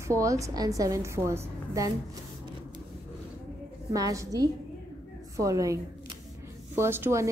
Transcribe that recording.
False and seventh false. Then match the following. First one.